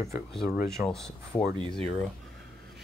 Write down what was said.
If it was original 40 0.